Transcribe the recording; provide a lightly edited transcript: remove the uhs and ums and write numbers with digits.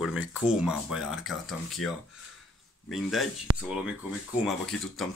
Még kómába járkáltam ki a... Mindegy, szóval amikor még kómába ki tudtam.